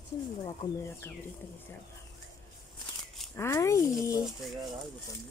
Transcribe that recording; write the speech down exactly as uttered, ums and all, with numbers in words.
Si no lo va a comer la cabrita, quizá. Ay. Pegar algo también.